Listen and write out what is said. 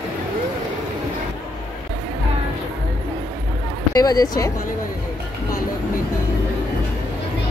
पालेभाज्याचे. पालक, मेथी.